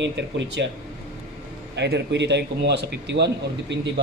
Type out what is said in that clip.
Interpolate siya. Either pwede tayong kumuha sa 51 or depende ba.